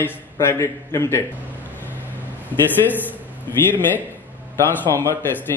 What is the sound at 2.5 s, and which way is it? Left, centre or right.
A man's voice, left.